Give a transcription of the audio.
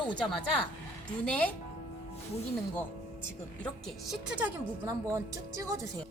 오자마자 눈에 보이는 거 지금 이렇게 시트적인 부분 한번 쭉 찍어주세요.